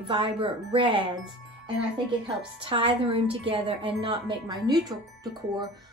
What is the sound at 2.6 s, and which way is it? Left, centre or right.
Speech, centre.